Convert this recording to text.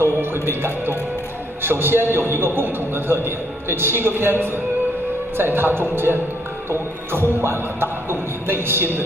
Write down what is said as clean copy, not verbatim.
都会被感动。首先有一个共同的特点，这七个片子在它中间都充满了打动你内心的。